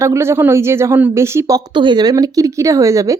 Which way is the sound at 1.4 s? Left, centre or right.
Right.